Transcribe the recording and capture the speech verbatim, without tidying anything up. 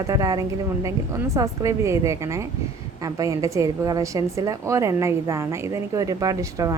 ആരെങ്കിലും ഉണ്ടെങ്കിൽ ഒന്ന് സബ്സ്ക്രൈബ് ചെയ്തേക്കണേ. അപ്പോൾ എന്റെ ചെരുപ്പ് കളക്ഷൻസിൽ ഒരെണ്ണം ഇതാണ്. ഇതെനിക്ക് ഒരുപാട് ഇഷ്ടമാണ്.